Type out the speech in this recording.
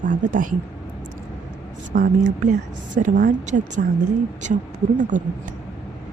स्वागत आहे. स्वामी आपल्या सर्वांच्या चांगल्या इच्छा पूर्ण करोत.